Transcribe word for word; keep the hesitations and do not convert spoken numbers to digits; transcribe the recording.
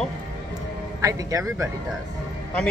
I think everybody does.